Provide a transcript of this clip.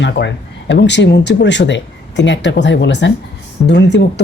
করেন এবং সেই মন্ত্রিপরিষদে তিনি একটা কথাই বলেছেন, দুর্নীতিমুক্ত।